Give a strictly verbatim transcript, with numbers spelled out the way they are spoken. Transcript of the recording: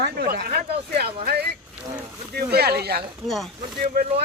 ให้เจ้าเสียมาให้อีก มันยืมไป เสียหรือยัง น่ะ มันยืมไปร้อย